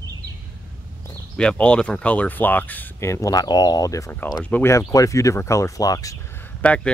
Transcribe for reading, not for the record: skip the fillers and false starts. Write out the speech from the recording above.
We have all different color phlox in, well, not all different colors, but we have quite a few different color phlox back there.